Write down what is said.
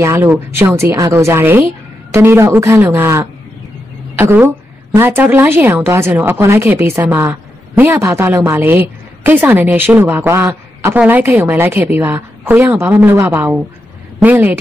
လို့ယုံကြည်အားကိုးကြတယ်။တနေ့တော့ဦးခမ်းလုံက အခုငါကြောက်တလားရှင်အောင်သွားချင်လို့အဖော်လိုက်ခဲ့ပေးစမ်းပါ။မင်းကဘာသွားလုံးပါလဲ။ကိစ္စနဲ့နဲ့ရှင်းလို့ပါကွာ။အဖော်လိုက်ခဲ့ရုံပဲလိုက်ခဲ့ပေးပါ။ဟိုရအောင်ဘာမှမလုပ်ရပါဘူး။မင်းလေ။